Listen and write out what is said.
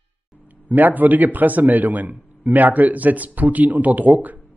Merkwürdige Pressemeldungen. Merkel setzt Putin unter Druck.